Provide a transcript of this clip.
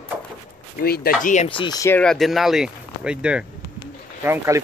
With the GMC Sierra Denali right there from California.